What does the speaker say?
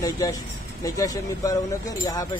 ነጃሽ የሚባለው ነገር የሀበሻ።